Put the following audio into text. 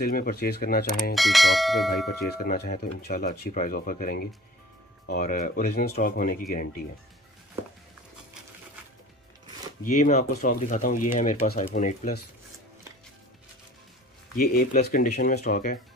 Cell में purchase करना चाहें, कोई शॉप पर भाई परचेज़ करना चाहें तो इंशाल्लाह अच्छी प्राइस ऑफर करेंगे और ओरिजिनल स्टॉक होने की गारंटी है। ये मैं आपको स्टॉक दिखाता हूँ। ये है मेरे पास आईफोन 8 प्लस, ये A+ condition में स्टॉक है।